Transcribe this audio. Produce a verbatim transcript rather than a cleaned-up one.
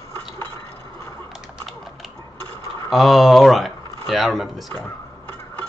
Oh, alright. Yeah, I remember this guy.